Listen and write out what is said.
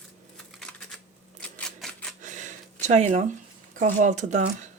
Çayla kahvaltıda.